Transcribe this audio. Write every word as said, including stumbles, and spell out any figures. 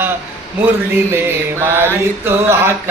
मुरली में मारी तो हाक.